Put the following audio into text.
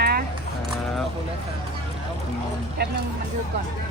ครับ แป๊บนึงมันดูก่อน